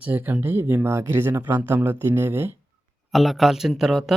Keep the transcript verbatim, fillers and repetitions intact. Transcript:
చేయకండి, ఇవి మా గిరిజన ప్రాంతంలో తినేవే. అలా కాల్చిన తర్వాత.